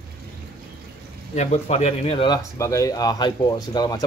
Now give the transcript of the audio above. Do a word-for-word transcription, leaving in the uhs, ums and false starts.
Nyebut varian ini adalah sebagai uh, hypo segala macam.